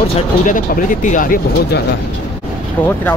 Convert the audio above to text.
और छठ पूजा तक पब्लिक इतनी जा रही है, बहुत ज़्यादा, बहुत।